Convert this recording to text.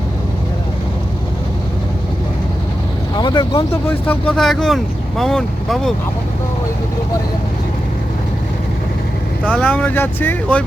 আমাদের গন্তব্যস্থল কোথায় এখন মামুন বাবু? আপাতত ওই নদীর ওপারে। তাহলে আমরা যাচ্ছি ওই।